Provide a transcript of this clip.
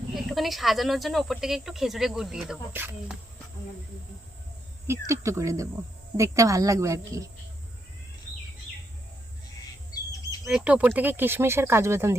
একটুখানি সাজানোর জন্য ওপর থেকে একটু খেজুরের গুড় দিয়ে দেবো, একটু একটু করে দেবো, দেখতে ভালো লাগবে আর কি। একটু ওপর থেকে কিশমিশ আর কাজু বাদাম।